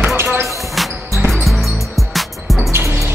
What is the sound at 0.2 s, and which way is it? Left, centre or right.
Basketball bounce, right.